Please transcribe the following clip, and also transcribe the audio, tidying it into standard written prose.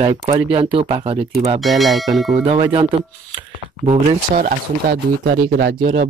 କରିଦିଅନ୍ତୁ, ପାଖରେ ଥିବା ବେଲ୍ ଆଇକନ୍କୁ ଦବାଇ ଦିଅନ୍ତୁ। ଭୁବନେଶ୍ୱର, ଆସନ୍ତା 2 ତାରିଖ ରାଜ୍ୟର।